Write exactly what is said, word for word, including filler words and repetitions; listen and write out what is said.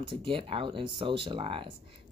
To get out and socialize.